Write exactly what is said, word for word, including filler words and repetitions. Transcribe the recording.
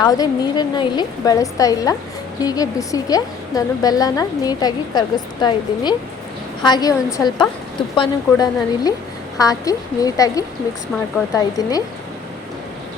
ಯಾವುದೇ ನೀರನ್ನು ಇಲ್ಲಿ ಬಳಸ್ತಾ ಇಲ್ಲ. ಹೀಗೆ ಬಿಸಿಗೆ ನಾನು ಬೆಲ್ಲನ ನೀಟಾಗಿ ಕರಗಿಸ್ತಾ ಇದ್ದೀನಿ. ಹಾಗೆ ಒಂದು ಸ್ವಲ್ಪ ತುಪ್ಪನೂ ಕೂಡ ನಾನಿಲ್ಲಿ ಹಾಕಿ ನೀಟಾಗಿ ಮಿಕ್ಸ್ ಮಾಡ್ಕೊಳ್ತಾ ಇದ್ದೀನಿ.